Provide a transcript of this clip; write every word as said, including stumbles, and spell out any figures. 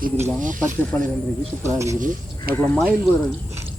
இருக்காங்க. பச்சை பழைய இருக்கு, சூப்பராக இருக்குது. அதுக்குள்ள மயில் வேறு.